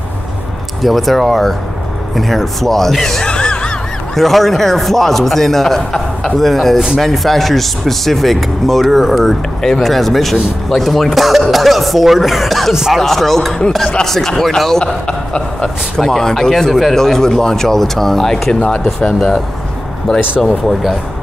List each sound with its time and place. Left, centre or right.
0.8 s a man's voice: centre
3.3 s gasp: left
4.1 s a man's voice: centre
12.7 s speech: centre
13.0 s speech: centre
15.0 s a sound: left
16.0 s speech: centre
20.6 s a man's voice: centre